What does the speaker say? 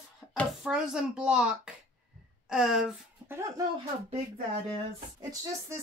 A frozen block of, I don't know how big that is. It's just this.